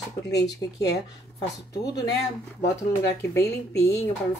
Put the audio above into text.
Pro cliente o que que é. Faço tudo, né? Boto num lugar aqui bem limpinho, pra não